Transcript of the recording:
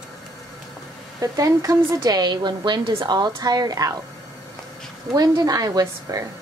But then comes a day when Wind is all tired out. Wind and I whisper.